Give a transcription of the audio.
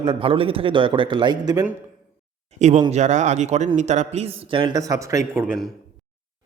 আপনার ভালো লেগে থাকে, দয়া করে একটা লাইক দেবেন এবং যারা আগে করেননি তারা প্লিজ চ্যানেলটা সাবস্ক্রাইব করবেন।